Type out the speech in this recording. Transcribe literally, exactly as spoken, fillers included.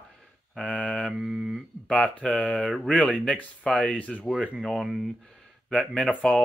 Um, but uh, really, next phase is working on that manifold.